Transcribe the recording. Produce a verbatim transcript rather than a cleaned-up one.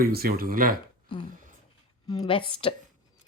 Use ചെയ്യാൻ പറ്റുന്നല്ലേ? Best.